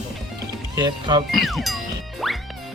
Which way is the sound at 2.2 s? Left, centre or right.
Centre.